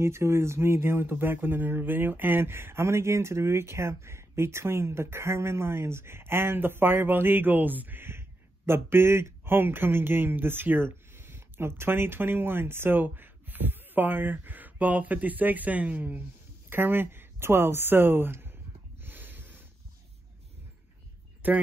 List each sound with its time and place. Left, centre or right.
0.0 s speech: right
16.6 s speech: right
19.0 s a sound: right
21.4 s speech: right